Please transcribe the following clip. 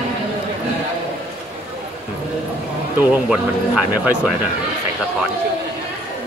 ตู้ข้างบนมันถ่ายไม่ค่อยสวยหน่อยแสงสะท้อน